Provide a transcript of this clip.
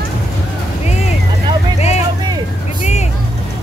B! B! B!